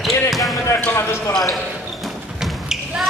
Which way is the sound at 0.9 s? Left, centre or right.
Left.